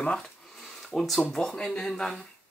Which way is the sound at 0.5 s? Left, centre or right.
Centre.